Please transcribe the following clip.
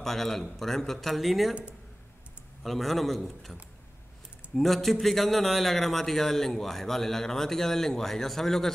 Apaga la luz. Por ejemplo, estas líneas a lo mejor no me gustan. No estoy explicando nada de la gramática del lenguaje, ¿vale? La gramática del lenguaje, ya sabéis lo que